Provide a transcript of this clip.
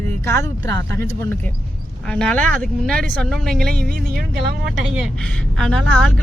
காது குத்துறா தங்கச்சி பொண்ணுக்கு. அதனால் அதுக்கு முன்னாடி சொன்னோம்னீங்களே இவங்க கிளம்ப மாட்டாங்க. அதனால் ஆட்கள்.